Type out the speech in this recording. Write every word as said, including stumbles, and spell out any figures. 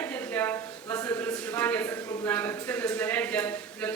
Для власне транслювання цих проблем, ефективне знаряддя для.